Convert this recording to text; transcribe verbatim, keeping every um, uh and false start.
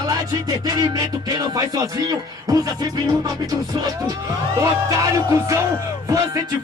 Falar de entretenimento, quem não faz sozinho, usa sempre o nome dos outros. Otário, cuzão, você te